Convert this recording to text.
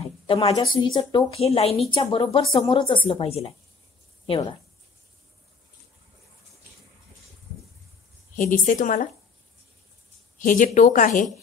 तर माझ्या सुईचं टोक हे लाईनीच्या बरोबर समोरच असलं पाहिजे. हे बघा, हे दिसतंय तुम्हाला, हे जे टोक आहे.